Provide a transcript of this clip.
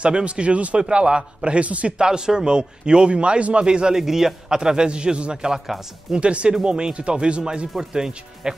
Sabemos que Jesus foi para lá para ressuscitar o seu irmão e houve mais uma vez alegria através de Jesus naquela casa. Um terceiro momento, e talvez o mais importante, é